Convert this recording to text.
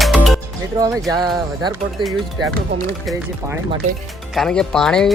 મિત્રો, અમે વધારે પડતું યુઝ પેટ્રોલ પંપનું જ કરીએ છીએ પાણી માટે, કારણ કે પાણી.